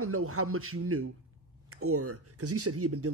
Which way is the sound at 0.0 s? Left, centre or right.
Right.